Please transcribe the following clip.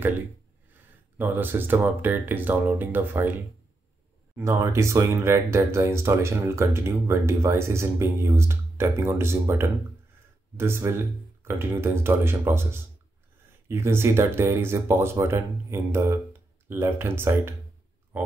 Now the system update is downloading the file. Now it is showing in red that the installation will continue when device isn't being used. Tapping on resume button, this will continue the installation process. You can see that there is a pause button in the left hand side.